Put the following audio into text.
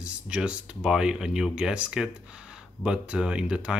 Just buy a new gasket, but in the time